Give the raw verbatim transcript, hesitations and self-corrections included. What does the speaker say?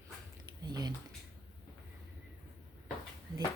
Ayun. Andito.